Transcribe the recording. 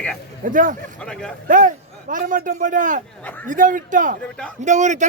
டேய் வரமாட்டோம் போட. இதை விட்டா இந்த ஊரு.